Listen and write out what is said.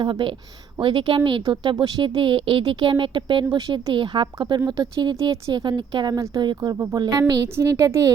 হবে। ওইদিকে আমি দুধটা বসিয়ে দিয়ে এইদিকে আমি একটা প্যান বসিয়ে দিয়ে হাফ কাপের মতো চিনি দিয়েছি, এখানে ক্যারামেল তৈরি করব বলে। আমি চিনিটা দিয়ে।